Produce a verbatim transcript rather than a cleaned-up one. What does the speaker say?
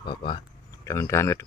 Apa-apa. Mudah-mudahan.